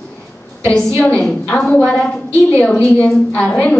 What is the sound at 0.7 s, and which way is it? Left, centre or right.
A woman's voice, centre.